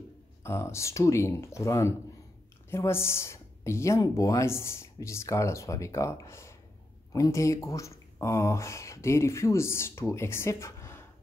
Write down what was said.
Story in Quran. There was a young boys which is called Ashabi Kahf. When they go, they refuse to accept.